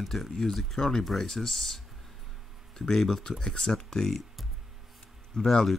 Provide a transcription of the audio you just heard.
To use the curly braces to be able to accept the value.